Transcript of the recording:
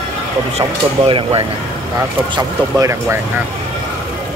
Tôm sống tôm bơi đàng hoàng nè. Đó, tôm sống tôm bơi đàng hoàng ha.